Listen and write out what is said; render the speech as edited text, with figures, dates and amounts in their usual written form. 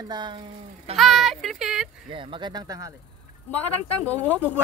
Magandang tanghali. Hi, Philippines. Yeah, magandang tanghali. Magandang 뭐?